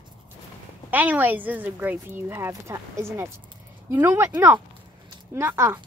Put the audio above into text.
Anyways, this is a great view you have, isn't it? You know what? No. Nuh-uh.